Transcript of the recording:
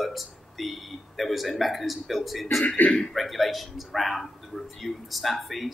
That there was a mechanism built into the regulations around the review of the stat fee.